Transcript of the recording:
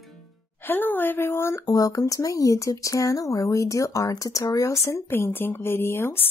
Hello everyone, welcome to my YouTube channel where we do art tutorials and painting videos.